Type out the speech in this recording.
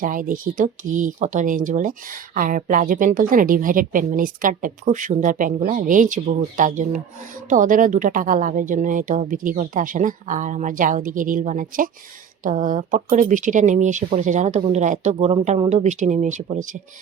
যাই দেখি তো কি কত রেঞ্জ বলে। আর প্লাজো প্যান্ট বলতে না ডিভাইডেড প্যান্ট, মানে স্কার্ট টাইপ, খুব সুন্দর প্যান্টগুলো, রেঞ্জ বহুত তার জন্য। তো ওদেরও দুটো টাকা লাভের জন্য তো বিক্রি করতে আসে না। আর আমার যা ওদিকে রিল বানাচ্ছে। তো পট করে বৃষ্টিটা নেমে এসে পড়েছে, জানো তো বন্ধুরা, এত গরমটার মধ্যেও বৃষ্টি নেমে এসে পড়েছে।